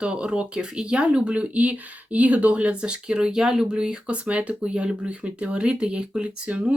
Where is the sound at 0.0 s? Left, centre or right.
Centre.